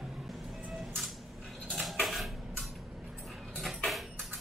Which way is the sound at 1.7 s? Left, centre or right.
Centre.